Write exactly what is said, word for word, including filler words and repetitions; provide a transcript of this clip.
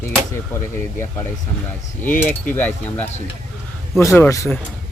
ঠিক আছে, পরে হেরে দিয়া পাঠাইছি, আমরা আইছি, এই অ্যাক্টিভে আইছি, আমরা আসিনি। বুঝতে পারছি।